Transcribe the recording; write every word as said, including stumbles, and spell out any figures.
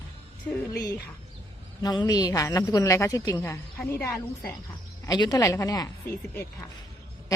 ชื่อลีค่ะ น้องลีค่ะนามสกุลอะไรคะชื่อจริงค่ะ พนิดาลุงแสงค่ะ อายุเท่าไหร่แล้วคะเนี่ย สี่สิบเอ็ด ค่ะ